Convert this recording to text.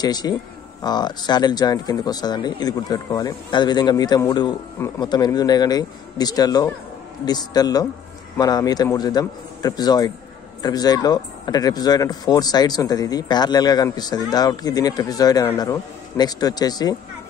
వచ్చేసి saddle joint కిందకి వస్తుందండి. ఇది గుర్తుపెట్టుకోవాలి. అదేవిధంగా మిగతా మూడు మొత్తం 8 ఉన్నాయి కానీ డిస్టల్లో మన మిగతా మూడు చూద్దాం. ట్రెపిజాయిడ్లో అంటే ట్రెపిజాయిడ్ అంటే 4 సైడ్స్ ఉంటుంది, ఇది ప్యారలల్గా కనిపిస్తుంది కాబట్టి దీన్ని ట్రెపిజాయిడ్ అని అన్నారు. నెక్స్ట్ వచ్చేసి